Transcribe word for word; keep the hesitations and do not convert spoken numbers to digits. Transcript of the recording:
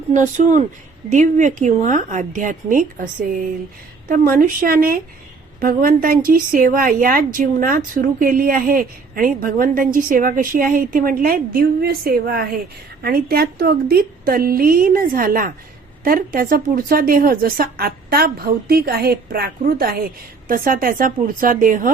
नसून दिव्य किंवा आध्यात्मिक असेल. तर मनुष्याने भगवंतांची सेवा याच जीवनात सुरू केली आहे आणि भगवंतांची सेवा कशी आहे इथे म्हटलंय, दिव्य सेवा आहे आणि त्यात तो अगदी तल्लीन झाला तर त्याचा पुढचा देह जसा आत्ता भौतिक आहे, प्राकृत आहे, तसा त्याचा पुढचा देह.